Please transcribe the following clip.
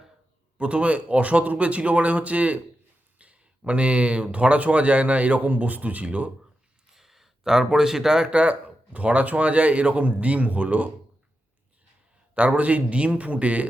প্রথমে অসৎ রূপে ছিল, মানে হচ্ছে মানে ধরা ছোঁয়া যায় না এরকম বস্তু ছিল। তারপরে সেটা একটা ধরা ছোঁয়া যায় এরকম ডিম হলো। তারপরে সেই ডিম ফুটে।